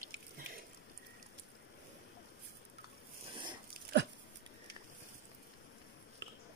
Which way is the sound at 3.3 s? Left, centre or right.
Centre.